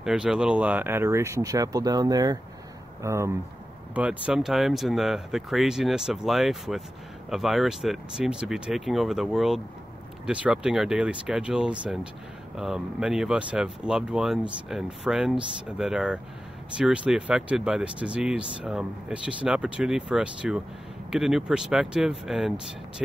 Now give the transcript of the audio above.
There's our little adoration chapel down there. But sometimes in the craziness of life, with a virus that seems to be taking over the world, disrupting our daily schedules, and many of us have loved ones and friends that are seriously affected by this disease, it's just an opportunity for us to get a new perspective and